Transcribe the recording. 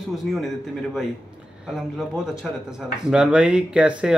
महसूस नहीं होने देते मेरे भाई। अल्हम्दुलिल्लाह बहुत अच्छा रहता है सारा। इमरान भाई, कैसे?